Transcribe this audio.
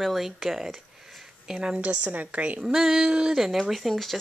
Really good. And I'm just in a great mood and everything's just